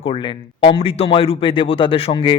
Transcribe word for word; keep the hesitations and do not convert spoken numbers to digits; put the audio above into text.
করলেন। অমৃতময় রূপে দেবতাদের সঙ্গে।